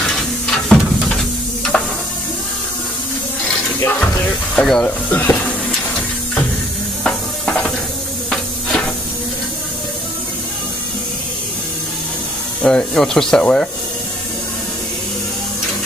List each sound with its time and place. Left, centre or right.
0.0 s a sound: centre
1.7 s stir: centre
4.6 s speech: centre
4.8 s speech: left
7.0 s music: centre
8.3 s hiss: centre
12.6 s speech: centre